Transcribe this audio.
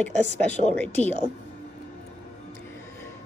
a special or a deal.